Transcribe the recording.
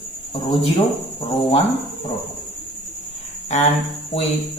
rho 0, rho 1, rho 2, and we